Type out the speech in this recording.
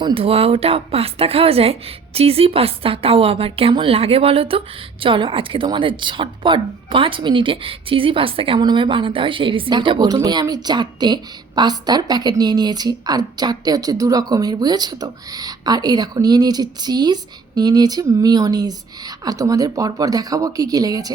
ধোয়া ওটা পাস্তা খাওয়া যায়, চিজি পাস্তা, তাও আবার কেমন লাগে বলো তো? চলো আজকে তোমাদের ঝটপট 5 মিনিটে চিজি পাস্তা কেমনভাবে বানাতে হয় সেই রেসিপিটা বলি। প্রথমেই আমি 4টে পাস্তার প্যাকেট নিয়ে নিয়েছি, আর 4টে হচ্ছে দু রকমের, বুঝেছো তো? আর এই দেখো নিয়ে নিয়েছি চিজ, নিয়ে নিয়েছি মিওনিজ, আর তোমাদের পরপর দেখাবো কী কী লেগেছে।